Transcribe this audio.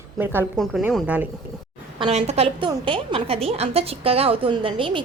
మీరు కలుపుకుంటూనే ఉండాలి. మనం ఎంత కలుపుతూ ఉంటే మనకు అది అంత చిక్కగా అవుతుందండి. మీకు.